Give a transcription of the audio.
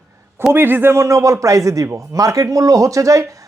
খুবই রিজনেবল প্রাইসে দিব। মার্কেট মূল্য হচ্ছে যাই।